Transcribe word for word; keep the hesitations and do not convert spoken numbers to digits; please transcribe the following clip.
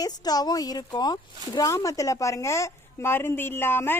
டேஸ்டாகவும் இருக்கும். கிராமத்தில் பாருங்கள், மருந்து இல்லாமல்.